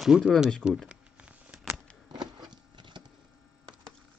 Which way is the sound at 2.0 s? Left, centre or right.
Right.